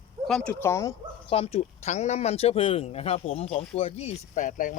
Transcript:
ความจุถังน้ำมันเชื้อเพลิงนะครับผมของตัว 28 แรง